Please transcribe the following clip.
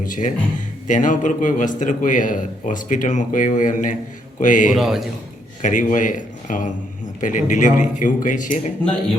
છે તેના ઉપર કોઈ વસ્ત્ર, કોઈ હોસ્પિટલમાં કોઈ હોય, એમને કોઈ પુરાવા જેવું. કરી હોય પેલી ડિલિવરી, એવું કંઈ છે કંઈ? ના.